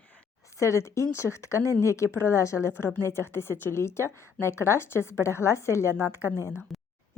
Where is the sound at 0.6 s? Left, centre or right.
Left.